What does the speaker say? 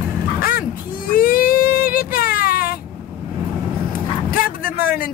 I'm PewDiePie. Top of the morning.